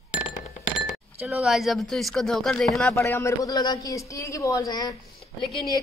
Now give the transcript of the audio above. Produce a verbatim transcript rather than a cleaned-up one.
चलो गाइस अब तो इसको धोकर देखना पड़ेगा। मेरे को तो लगा कि ये स्टील की बॉल्स हैं, लेकिन ये।